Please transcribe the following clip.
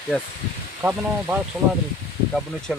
S. ಕಬ್ಬನು ಭಾಳ ಚಲೋ ಅದ್ರಿ. ಕಬ್ಬನು ಚಲೋ.